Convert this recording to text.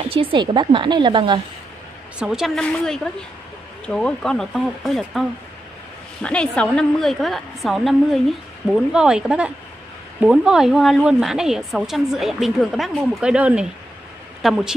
Chia sẻ các bác mã này là bằng 650 các bác nhé. Trời ơi, con nó to ơi là to. Mã này 650 các bác ạ, 650 nhé. 4 vòi các bác ạ. 4 vòi hoa luôn, mã này 650 ạ. Bình thường các bác mua một cây đơn này tầm 1 triệu.